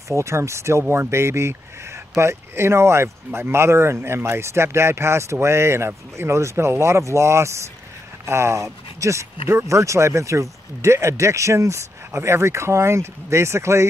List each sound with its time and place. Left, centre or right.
0.1 s speech: right